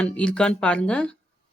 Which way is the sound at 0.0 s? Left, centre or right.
Centre.